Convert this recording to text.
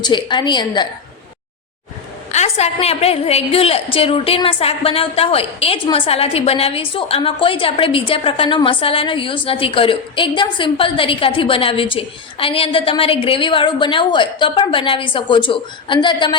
છે. આની અંદર આ શાકને આપણે રેગ્યુલર જે રૂટીનમાં શાક બનાવતા હોય એ જ મસાલાથી બનાવીશું. આમાં કોઈ જ આપણે બીજા પ્રકારનો મસાલાનો યુઝ નથી કર્યો. એકદમ સિમ્પલ તરીકાથી બનાવ્યું છે. આની અંદર તમારે ગ્રેવીવાળું બનાવવું હોય તો પણ બનાવી શકો છો. અંદર તમારે.